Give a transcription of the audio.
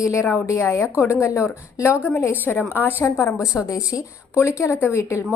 റൌഡിയായ കൊടുങ്ങല്ലൂർ ലോകമലേശ്വരം ആശാൻപറമ്പ് സ്വദേശി പുളിക്കലത്ത് വീട്ടിൽ